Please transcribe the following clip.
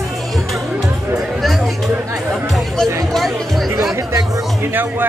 You gonna hit that group? You know what?